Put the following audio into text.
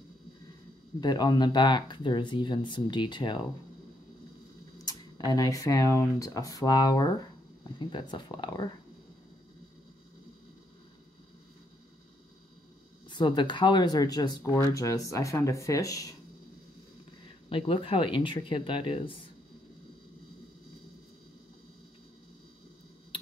But on the back, there's even some detail. And I found a flower. I think that's a flower. So the colors are just gorgeous. I found a fish. Like, look how intricate that is.